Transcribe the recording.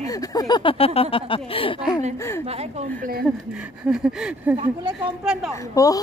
Mbak komplain. Bakule komplain toh. Oh.